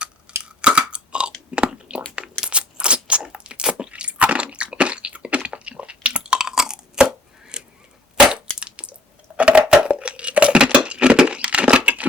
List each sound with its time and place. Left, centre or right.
0.3 s tearing: right
0.6 s chewing: right
1.5 s a sound: right
2.5 s crunch: right
6.4 s chewing: centre
8.5 s a sound: right